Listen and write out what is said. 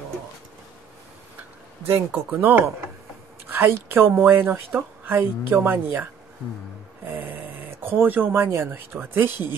全国の廃墟萌えの人、廃墟マニア、工場マニアの人はぜひ。